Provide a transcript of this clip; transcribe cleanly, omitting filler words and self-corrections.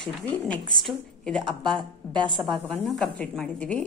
Next ಇದು ಅಭ್ಯಾಸ ಭಾಗವನ್ನು ಕಂಪ್ಲೀಟ್ ಮಾಡಿದ್ದೀವಿ.